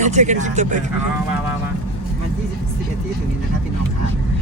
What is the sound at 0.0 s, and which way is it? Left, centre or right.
Speech, centre.